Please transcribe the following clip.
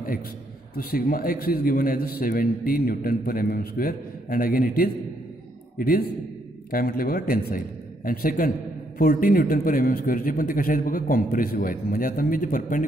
X. So sigma x is given as a 70 newton per mm square and again it is काय म्हटलं बघा, tensile. And second 40 newton per mm स्क्वेअरचे, पण ते कसे आहेत बघा, कॉम्प्रेसिव्ह आहेत. म्हणजे आता मी जे परपेंडिक्युलर.